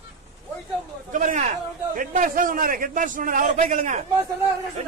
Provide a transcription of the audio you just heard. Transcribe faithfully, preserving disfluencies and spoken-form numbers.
இங்க பாருங்க, head master சொன்னாரு, ஹெட் மாஸ்டர் சொன்னாரு, அவரை போய் கேளுங்க.